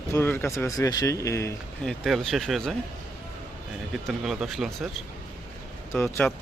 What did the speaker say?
চাঁদপুরের কাছাকাছি এসেই এই তেল শেষ হয়ে যায় কীর্তনখোলা 10 লঞ্চের। তো।